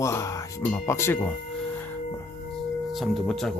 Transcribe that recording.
와, 막 빡시고 잠도 못 자고.